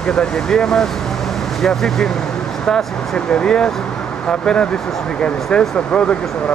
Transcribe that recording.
Καταγγελία μας για αυτή την στάση της εταιρείας απέναντι στους συνδικαλιστές, στον πρόεδρο και στον γραμματέα.